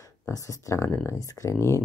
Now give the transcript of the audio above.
Na sve strane najiskrenije.